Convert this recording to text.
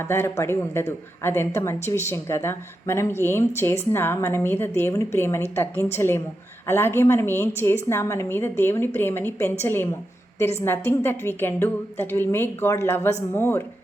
ఆధారపడి ఉండదు. అదెంత మంచి విషయం కదా. మనం ఏం చేసినా మన మీద దేవుని ప్రేమని తగ్గించలేము. అలాగే మనం ఏం చేసినా మన మీద దేవుని ప్రేమని పెంచలేము. There is nothing that we can do that will make God love us more.